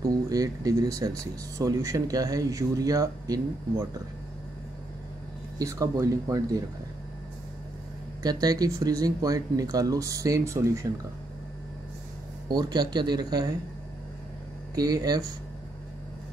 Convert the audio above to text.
28 degree Celsius. Solution क्या है? Urea in water. इसका बॉइलिंग पॉइंट दे रखा है। कहता है कि फ्रीजिंग पॉइंट निकालो सेम सॉल्यूशन का। और क्या क्या दे रखा है? KF।